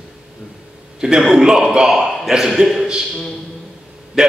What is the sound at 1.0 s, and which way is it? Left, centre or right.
Speech, centre.